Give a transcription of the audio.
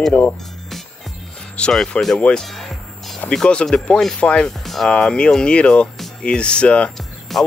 Needle, sorry for the voice, because of the 0.5 mil needle is I